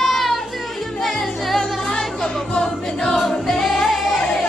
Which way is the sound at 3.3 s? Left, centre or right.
Centre.